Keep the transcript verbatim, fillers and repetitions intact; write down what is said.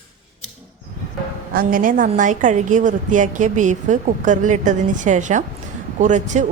അങ്ങനെ നന്നായി കഴുകി വൃത്തിയാക്കിയ ബീഫ് കുക്കറിലിട്ടതിന് ശേഷം കുറച്ച്.